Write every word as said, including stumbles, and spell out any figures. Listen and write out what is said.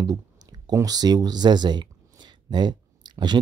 Com o seu Zezé, né? A gente